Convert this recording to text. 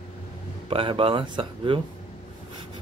Pra rebalançar, viu?